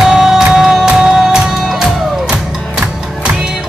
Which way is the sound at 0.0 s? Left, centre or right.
Centre.